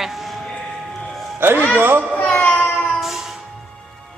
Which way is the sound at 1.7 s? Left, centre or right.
Right.